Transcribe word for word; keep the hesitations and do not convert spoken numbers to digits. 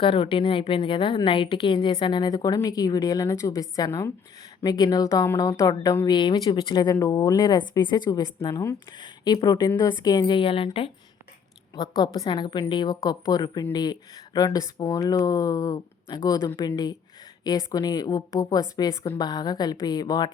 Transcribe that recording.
Routine అయిపోయింది కదా. నైట్కి ఏం చేశాను అనేది కూడా మీకు ఈ వీడియోలోనే చూపిస్తాను. మీకు గిన్నెలు తోమడం, తొడడం ఏమీ చూపించలేదండి, ఓన్లీ రెసిపీసే చూపిస్తున్నాను. ఈ ప్రోటీన్ దోశకి ఏం చేయాలంటే ఒక కప్పు శనగపిండి, ఒక కప్పు వరిపిండి, రెండు స్పూన్లు గోధుమ పిండి వేసుకుని ఉప్పు పసుపు వేసుకుని బాగా కలిపి వాటర్.